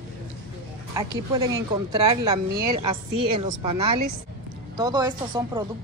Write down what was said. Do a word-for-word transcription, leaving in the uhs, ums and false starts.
Aquí pueden encontrar la miel así en los panales. Todo esto son productos.